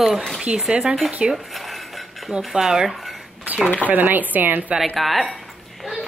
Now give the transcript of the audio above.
Pieces, aren't they cute? Little flower too for the nightstands that I got.